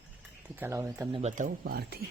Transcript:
તો ચાલો, હવે તમને બતાવું બહારથી.